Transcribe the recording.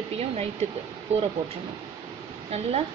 திருப்பியும் நைட்டுக்கு ஊற போட்டுடணும். நல்லா.